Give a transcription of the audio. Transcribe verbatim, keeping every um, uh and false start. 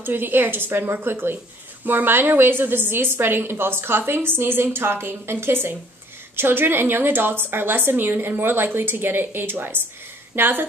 Through the air to spread more quickly. More minor ways of the disease spreading involves coughing, sneezing, talking, and kissing. Children and young adults are less immune and more likely to get it age-wise. Now that